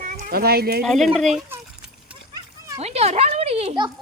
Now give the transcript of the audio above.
അതിലുണ്ടേ. ഒരാൾ കൂടി.